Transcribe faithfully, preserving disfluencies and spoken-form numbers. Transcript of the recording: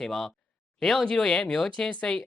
ချိန်မှာလင်းအောင်ကြီးတို့ရဲ့မျိုးချင်းစိတ်